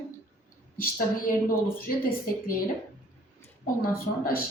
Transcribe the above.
İştahı yerinde olduğu sürece destekleyelim. Ondan sonra da aşı.